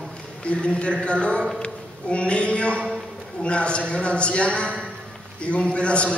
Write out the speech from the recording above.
Y le intercaló un niño, una señora anciana y un pedazo de